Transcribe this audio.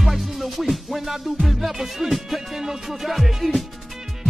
Twice in a week, when I do biz, never sleep. Taking no shorts, gotta eat.